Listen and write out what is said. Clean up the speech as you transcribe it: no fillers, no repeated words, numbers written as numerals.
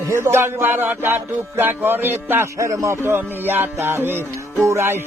10-12টা টুকরা করে তাসের মতো নিয়া তারে উড়াই।